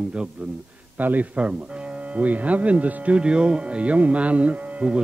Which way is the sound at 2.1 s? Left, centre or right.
Right.